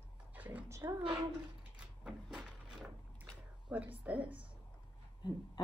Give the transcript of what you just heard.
Great job. What is this? An